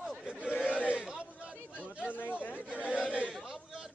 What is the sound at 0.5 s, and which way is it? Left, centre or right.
Chatter, left.